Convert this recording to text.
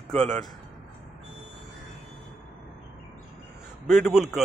Color, beautiful color.